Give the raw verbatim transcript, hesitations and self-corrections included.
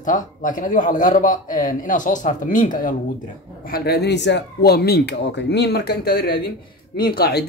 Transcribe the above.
Laakiin adiga waxaa lagaa rabaa inaad soo saarto meanka ayaa lagu diray. Waxaad raadinaysaa waa meanka. Okay, mean marka intaada raadin mean qaacida.